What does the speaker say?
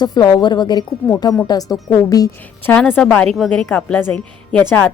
Flower वगैरे खूप मोठा मोठा असतो, कोबी छान असा बारीक वगैरे कापला जाईल. याच्या आत.